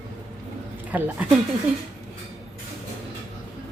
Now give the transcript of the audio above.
खाल्ला.